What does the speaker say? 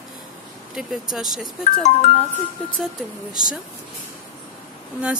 3500, 6500, 12 500 и выше. У нас.